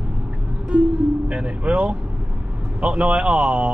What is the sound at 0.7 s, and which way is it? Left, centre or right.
Speech, right.